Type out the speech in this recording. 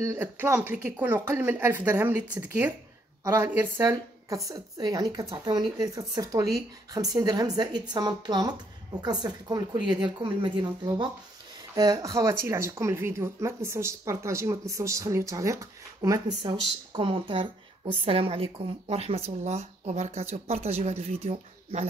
الطلامط اللي كيكونوا قل من 1000 درهم للتذكير، راه الإرسال يعني كتعطيوني كتصيفطوا لي 50 درهم زائد ثمن الطلامط، وكنصيفط لكم الكلية ديالكم المدينة المطلوبة. اخواتي الا عجبكم الفيديو ما تنساوش تبارطاجي، ما تنساوش تخليو تعليق، وما تنساوش commentaire. والسلام عليكم ورحمة الله وبركاته. بارطاجيو هذا الفيديو مع.